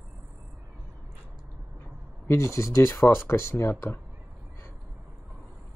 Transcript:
Видите, здесь фаска снята.